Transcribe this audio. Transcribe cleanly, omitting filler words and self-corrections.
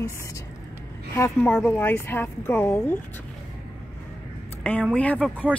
Half marbleized, half gold. And we have, of course,